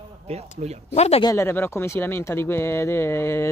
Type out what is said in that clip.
Per lo Janus. Guarda Keller però come si lamenta.